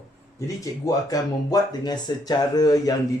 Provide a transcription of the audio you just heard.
Jadi cikgu akan membuat dengan secara yang di